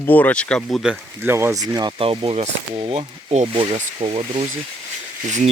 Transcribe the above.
Уборочка буде для вас знята обов'язково. Обов'язково, друзі.